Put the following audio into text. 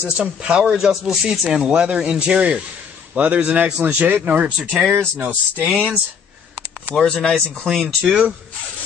System, power adjustable seats, and leather interior. Leather is in excellent shape, no rips or tears, no stains. Floors are nice and clean too.